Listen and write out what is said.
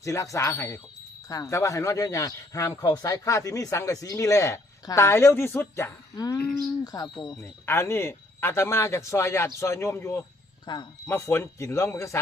สิรักษาให้ ค่ะ แต่ว่าให้นอนเยอะๆห้ามเข้าสายค่าที่มีสังกะสีมีแร่ ค่ะ ตายเร็วที่สุดจ้ะ อืมค่ะปู่ นี่อันนี้อาตมาจากซอยญาติซอยโยมอยู่ ค่ะ มาฝนกินลองมันก็